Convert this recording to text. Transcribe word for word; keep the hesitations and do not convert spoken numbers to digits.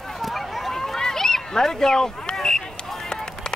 Let it go.